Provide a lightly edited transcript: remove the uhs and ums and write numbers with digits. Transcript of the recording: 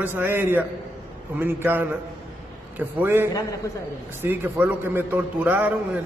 Fuerza Aérea Dominicana, que fue... ¿Eran de la Fuerza Aérea? Sí, que fue lo que me torturaron el